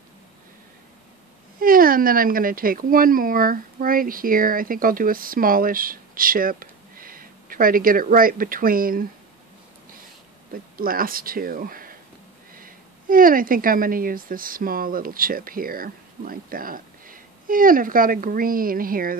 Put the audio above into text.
And then I'm going to take one more right here. I think I'll do a smallish chip. Try to get it right between the last two. And I think I'm going to use this small little chip here, like that. And I've got a green here.